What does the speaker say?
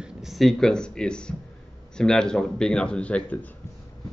The sequence is similarity is not big enough to detect it.